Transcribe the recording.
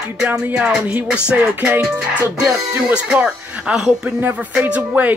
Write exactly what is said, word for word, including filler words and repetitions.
you down the aisle and he will say okay. Till death do us part, I hope it never fades away.